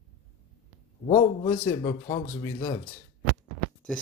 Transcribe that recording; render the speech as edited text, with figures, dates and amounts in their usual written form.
What was it about Pogs we loved?